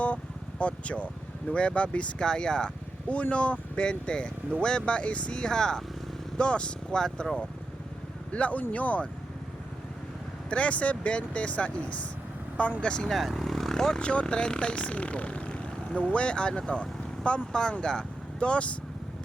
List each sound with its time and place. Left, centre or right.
0.6 s speech: left
2.2 s speech: centre
3.1 s speech: left
8.3 s speech: left
10.5 s speech: left
12.8 s speech: left
13.1 s speech: centre
14.0 s speech: left